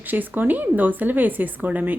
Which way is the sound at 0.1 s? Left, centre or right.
Right.